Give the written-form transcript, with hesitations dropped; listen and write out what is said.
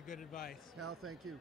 Good advice. Cal, thank you.